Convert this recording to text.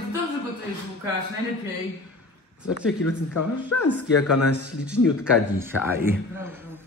Dobrze gotujesz, Łukasz, najlepiej. Zobaczcie, jaki Lucynka ma rzęski, jak ona jest śliczniutka dzisiaj.